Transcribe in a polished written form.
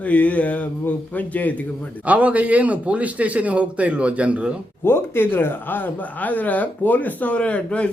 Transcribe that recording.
ಪಂಚಾಯತಿಗೆ ಮಾಡಿದ್ರು. ಆವಾಗ ಏನು ಪೊಲೀಸ್ ಸ್ಟೇಷನ್ಗೆ ಹೋಗ್ತಾ ಇಲ್ವಾ ಜನರು? ಹೋಗ್ತಿದ್ರು, ಆದರೆ ಪೊಲೀಸ್ನವರೇ ಅಡ್ವೈಸ್.